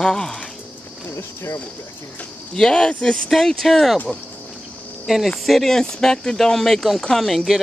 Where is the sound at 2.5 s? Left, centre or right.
Centre.